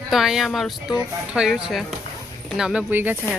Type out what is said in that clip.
તો અહીંયા અમારું સ્ટોક થયું છે અને અમે પૂગ્યા છે.